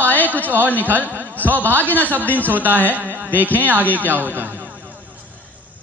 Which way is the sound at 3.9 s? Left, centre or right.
Right.